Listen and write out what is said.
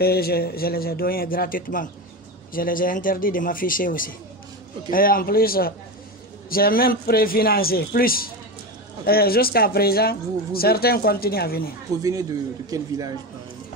Et je les ai donnés gratuitement. Je les ai interdit de m'afficher aussi. Et en plus, j'ai même préfinancé plus. Et jusqu'à présent, certains continuent à venir. Vous venez de quel village, par exemple?